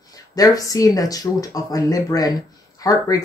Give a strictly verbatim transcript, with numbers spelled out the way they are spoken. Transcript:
They're seeing the truth of a Libran heartbreak.